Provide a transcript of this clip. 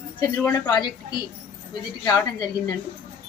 చండ్రుగొండ ప్రాజెక్ట్కి విజిట్కి రావడం జరిగిందండి.